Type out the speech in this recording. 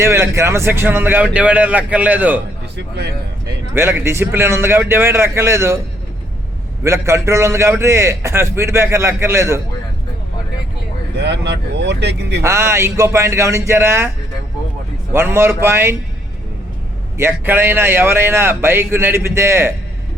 వీళ్ళకి క్రమశిక్షణ ఉంది కాబట్టి డివైడర్లు అక్కర్లేదు. Discipline main. వీళ్ళకి డిసిప్లిన్ ఉంది కాబట్టి డివైడర్ అక్కర్లేదు. వీళ్ళకి కంట్రోల్ ఉంది కాబట్టి స్పీడ్ బ్రేకర్లు అక్కర్లేదు. They are not overtaking the ఇంకో పాయింట్ గమనించారా? One more point. ఎక్కడైనా ఎవరైనా బైక్ నడిపితే.